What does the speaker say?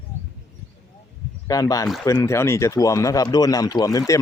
การบ้านเพิ่นแถวนี้จะท่วมนะครับ โดนน้ำท่วมเต็มๆ